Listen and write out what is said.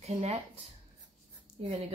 Connect. You're going to